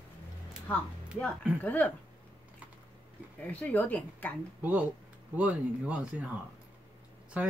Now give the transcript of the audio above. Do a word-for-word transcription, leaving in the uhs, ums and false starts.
好，要可是也是有点干。不过不过你你放心哈，蔡。